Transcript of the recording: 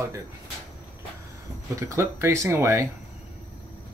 With the clip facing away.